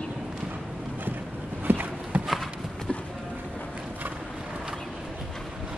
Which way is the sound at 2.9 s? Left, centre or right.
Left.